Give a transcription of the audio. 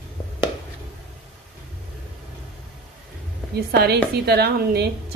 ये सारे इसी तरह हमने।